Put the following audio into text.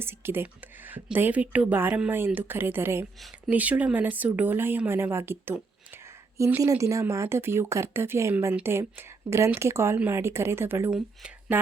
ಸಿಕ್ಕಿದೆ. ದಯವಿಟ್ಟು ಬಾರಮ್ಮ ಎಂದು ಕರೆದರೆ ನಿಶುಳ ಮನಸ್ಸು ಡೋಲಾಯಮಾನವಾಗಿತ್ತು. ಹಿಂದಿನ ದಿನ ಮಾಧವಿಯು ಕರ್ತವ್ಯ ಎಂಬಂತೆ ಗ್ರಂಥ್ಗೆ ಕಾಲ್ ಮಾಡಿ ಕರೆದವಳು.